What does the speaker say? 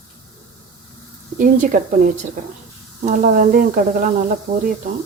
இஞ்சி கட் பண்ணி வச்சுருக்கிறேன். நல்லா வெந்தயம் கடுகெல்லாம் நல்லா பொரியட்டும்.